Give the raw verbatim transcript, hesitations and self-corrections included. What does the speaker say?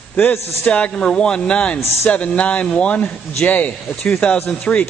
This is stock number one nine seven nine one J, a two thousand three.